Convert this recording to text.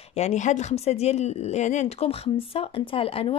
يعني هاد الخمسة ديال، يعني عندكم خمسة نتاع الأنواع.